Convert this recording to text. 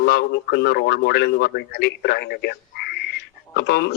അള്ളാഹു മുക്കുന്ന role model എന്ന് പറഞ്ഞു കഴിഞ്ഞാൽ ഇബ്രാഹിം നബിയാണ്. അപ്പം.